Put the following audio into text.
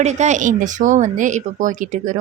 இப்படி தான் இந்த ஷோ வந்து இப்போ போய்கிட்டு இருக்கு.